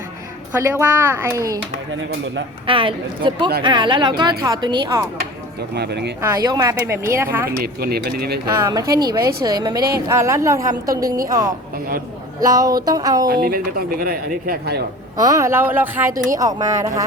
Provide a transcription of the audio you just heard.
เขาเรียกว่าไอ แค่นี้ก็หลุดแล้ว เสร็จปุ๊บแล้วเราก็ถอดตัวนี้ออก ยกมาเป็นอย่างนี้ ยกมาเป็นแบบนี้นะคะ มันเป็นหนีบตัวหนีบไปนี้ไม่เฉย มันแค่หนีบไว้เฉยมันไม่ได้แล้วเราทำตรงดึงนี้ออก ต้องเอา เราต้องเอา อันนี้ไม่ต้องดึงก็ได้ อันนี้แค่คลายออก อ๋อเราคลายตัวนี้ออกมานะคะ